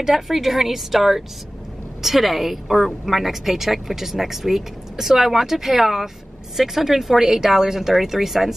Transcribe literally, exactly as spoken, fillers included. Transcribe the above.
My debt-free journey starts today, or my next paycheck, which is next week. So I want to pay off six hundred forty-eight dollars and thirty-three cents.